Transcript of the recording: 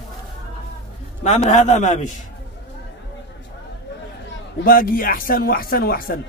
ما من هذا ما بش، وباقي أحسن وأحسن وأحسن.